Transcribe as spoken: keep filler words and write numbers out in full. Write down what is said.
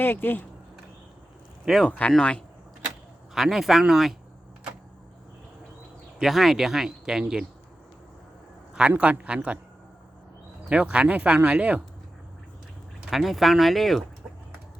กดิ เร็วขันหน่อย ขันให้ฟังหน่อย เดี๋ยวให้เดี๋ยวให้ใจเย็น ขันก่อนขันก่อน เร็วขันให้ฟังหน่อยเร็ว ขันให้ฟังหน่อยเร็ว